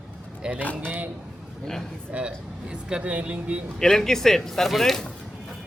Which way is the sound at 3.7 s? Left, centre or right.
Centre.